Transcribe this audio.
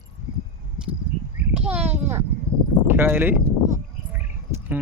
खेळायला.